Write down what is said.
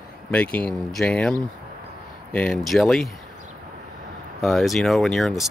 making jam and jelly. As you know, when you're in the